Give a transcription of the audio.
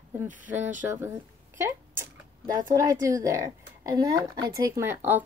And finish up. Okay, that's what I do there. And then I take my